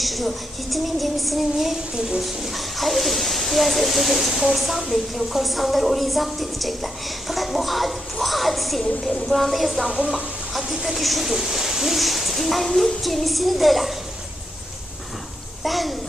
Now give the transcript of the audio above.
Şaşırıyor. Yetimin gemisini niye deliyorsun diyor. Halbuki biraz ötede iki korsan bekliyor. Korsanlar orayı zapt edecekler. Fakat bu hadisenin, Kur'an'da yazılan bunun hakikati şudur. Mürşit güvenlik gemisini deler. Ben